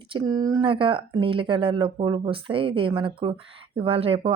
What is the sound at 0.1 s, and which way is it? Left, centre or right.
Speech, centre.